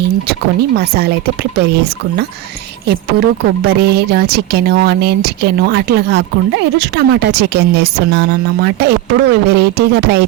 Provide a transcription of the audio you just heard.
వేయించుకొని మసాలా అయితే ప్రిపేర్ చేసుకున్నా. ఎప్పుడు కొబ్బరి chicken, onion chicken అట్లా కాకుండా ఈరోజు టమాటా చికెన్ చేస్తున్నాను అన్నమాట. ఎప్పుడు వెరైటీగా ట్రై.